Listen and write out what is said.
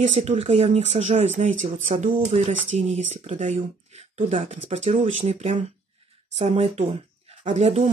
Если только я в них сажаю, знаете, вот садовые растения, если продаю, то да, транспортировочные прям самое то. А для дома.